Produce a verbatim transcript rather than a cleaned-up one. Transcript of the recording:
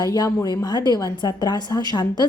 यामुळे महादेवांचा त्रास हा शांत.